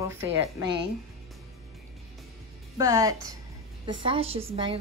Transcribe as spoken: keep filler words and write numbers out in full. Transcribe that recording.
Will fit me. But the sash is made.